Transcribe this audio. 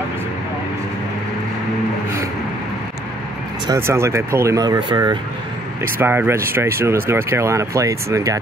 So it sounds like they pulled him over for expired registration on his North Carolina plates and then got